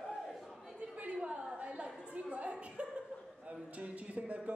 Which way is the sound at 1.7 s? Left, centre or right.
Right.